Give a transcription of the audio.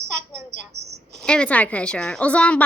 Saklanacağız. Evet arkadaşlar. O zaman.